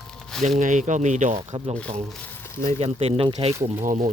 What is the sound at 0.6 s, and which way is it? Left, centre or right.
Speech, right.